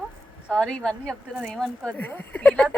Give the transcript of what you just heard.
Sorry, ఇవన్నీ చెప్తున్నాను ఏమనుకోవద్దు, ఫీల్.